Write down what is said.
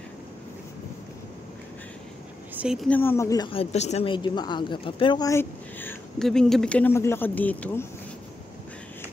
Safe naman maglakad basta medyo maaga pa. Pero kahit gabing-gabi ka na maglakad dito.